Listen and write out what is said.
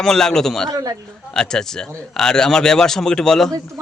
কেমন লাগলো তোমার? ভালো লাগলো। আচ্ছা আচ্ছা, আর আমার ব্যবহার সম্পর্কে একটু বলো।